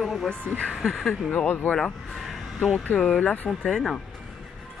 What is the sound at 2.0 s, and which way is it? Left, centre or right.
Speech, centre.